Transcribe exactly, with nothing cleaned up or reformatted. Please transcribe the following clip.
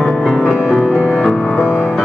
(no speech)